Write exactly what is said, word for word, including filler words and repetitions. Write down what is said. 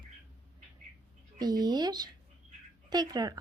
Bir, tekrar.